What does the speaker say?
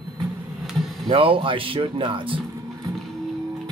No, I should not.